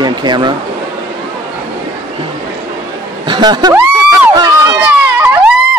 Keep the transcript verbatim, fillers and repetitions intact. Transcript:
Damn camera.